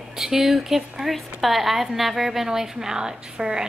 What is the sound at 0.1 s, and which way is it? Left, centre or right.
A woman's voice, centre.